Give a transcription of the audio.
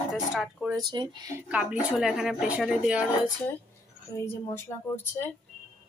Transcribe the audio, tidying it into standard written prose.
Start করেছে। কাবলি ছোলা এখানে প্রেসারে দেওয়া রয়েছে। তো এই যে মশলা করছে।